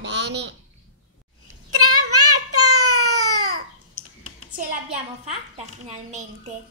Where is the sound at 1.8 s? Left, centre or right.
Right.